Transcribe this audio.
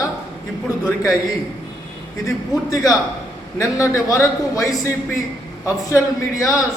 ఇప్పుడు దొరికాయి. ఇది పూర్తిగా నిన్నటి వరకు YCP official media,